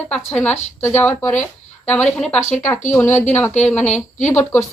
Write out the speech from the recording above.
5-6 মাস। তো যাওয়ার পরে আমার এখানে পাশের কাকি উনি একদিন আমাকে মানে রিপোর্ট করছে।